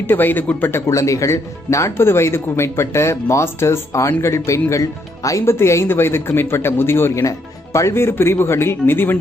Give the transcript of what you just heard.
வயதுக்குட்பட்ட குழந்தைகள், 40 வயதுக்கு மேற்பட்ட மாஸ்டர்ஸ், ஆண்கள், பெண்கள், 55 வயதுக்கு மேற்பட்ட முதியோர் என பல்வேறு பிரிவுகளில் மிதிவண்டி.